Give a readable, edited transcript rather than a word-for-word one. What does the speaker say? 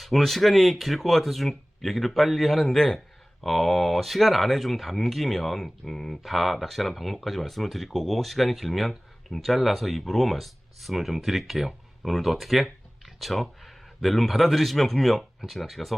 오늘 시간이 길 것 같아서 좀 얘기를 빨리 하는데 시간 안에 좀 담기면 다 낚시하는 방법까지 말씀을 드릴 거고, 시간이 길면 좀 잘라서 입으로 말씀을 좀 드릴게요. 오늘도 어떻게? 그쵸? 낼름 받아들이시면 분명 한치 낚시 가서.